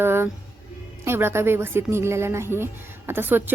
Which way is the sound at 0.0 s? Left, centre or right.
Right.